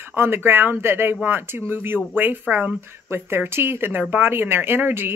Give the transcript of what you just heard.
on the ground that they want to move you away from with their teeth and their body and their energy.